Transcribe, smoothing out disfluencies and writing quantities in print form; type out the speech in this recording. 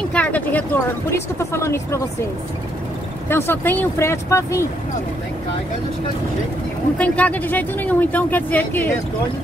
Carga de retorno, por isso que eu tô falando isso pra vocês. Então só tem o frete pra vir. Não, não tem carga, acho que é de jeito nenhum. Não tem carga de jeito nenhum, então quer dizer que... De retorno.